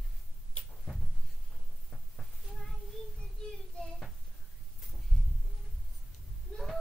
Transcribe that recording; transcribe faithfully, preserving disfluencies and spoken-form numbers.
Do I need to do this? No.